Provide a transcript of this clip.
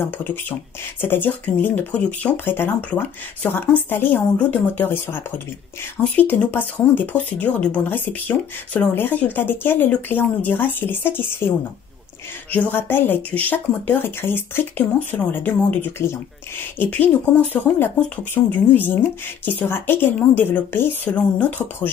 En production, c'est-à-dire qu'une ligne de production prête à l'emploi sera installée et un lot de moteurs y sera produit. Ensuite, nous passerons des procédures de bonne réception selon les résultats desquelles le client nous dira s'il est satisfait ou non. Je vous rappelle que chaque moteur est créé strictement selon la demande du client. Et puis, nous commencerons la construction d'une usine qui sera également développée selon notre projet.